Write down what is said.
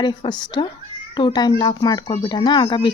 First 2 time lock ಮಾಡ್ಕೊಬಿಡೋಣ, ಆಗ.